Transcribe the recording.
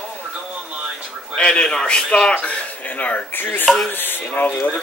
Add in our stock and our juices and all the other